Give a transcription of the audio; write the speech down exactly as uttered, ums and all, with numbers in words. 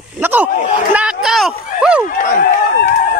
Nako! Nako! Woo!